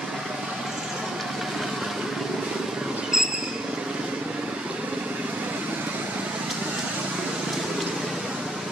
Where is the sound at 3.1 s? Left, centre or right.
Centre.